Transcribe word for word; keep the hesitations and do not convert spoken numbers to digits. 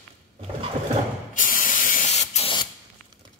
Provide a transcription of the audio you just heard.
(no speech)